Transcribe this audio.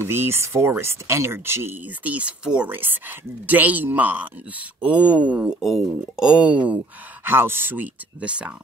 These forest energies, these forest daemons. Oh, oh, oh, how sweet the sound.